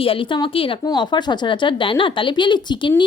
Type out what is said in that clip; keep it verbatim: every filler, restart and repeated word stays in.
পিয়ালি তো আমাকে এরকম অফার সচরাচর দেয় না, তাহলে পিয়ালি চিকেন নিয়ে।